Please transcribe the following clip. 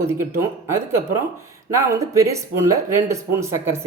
கொதிக்கட்டும். அதுக்கப்புறம் நான் வந்து பெரிய ஸ்பூனில் 2 ஸ்பூன் சர்க்கரை.